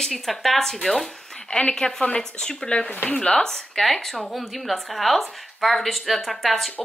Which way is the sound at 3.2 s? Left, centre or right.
Centre.